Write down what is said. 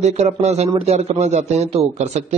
देखकर अपना असाइनमेंट तैयार करना चाहते हैं तो कर सकते हैं।